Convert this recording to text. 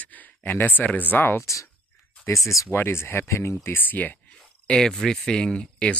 And as a result, this is what is happening this year. Everything is